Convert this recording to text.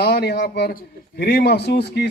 यहाँ पर फ्री महसूस की।